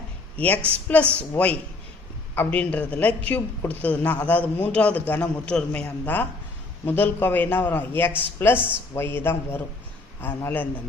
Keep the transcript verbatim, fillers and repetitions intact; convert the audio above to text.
X plus Y அப்படின்றதுல cube கொடுத்ததுன்னா, அதாவது மூன்றாவது கன முற்றொருமையாக இருந்தால் முதல் கோவை என்ன வரும்? X plus Y தான் வரும். அதனால் இந்த.